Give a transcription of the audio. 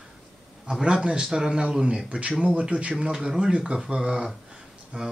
Обратная сторона Луны. Почему вот очень много роликов